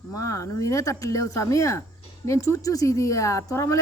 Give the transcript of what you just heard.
మా నువ్వు వినేటట్లు లేవు స్వామి. నేను చూసి చూసి ఇది తురమలే.